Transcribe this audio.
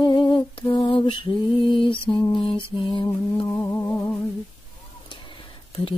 В жизни земной.